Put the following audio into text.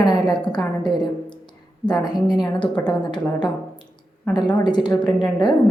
എല്ലാവർക്കും കാണേണ്ടി വരും. ഇതാണ്, ഇങ്ങനെയാണ് ദുപ്പട്ട വന്നിട്ടുള്ളത് കേട്ടോ. ഉണ്ടല്ലോ, ഡിജിറ്റൽ പ്രിന്റ് ഉണ്ട്.